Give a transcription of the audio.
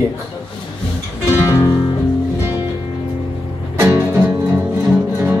(no speech)